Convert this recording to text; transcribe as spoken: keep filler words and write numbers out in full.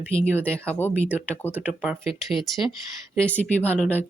ভেঙেও দেখাবো ভিতরটা কতটা পারফেক্ট হয়েছে। রেসিপি ভালো লাগে।